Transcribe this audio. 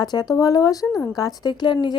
গাছ এত ভালোবাসে না, গাছ দেখলে আর নিজে।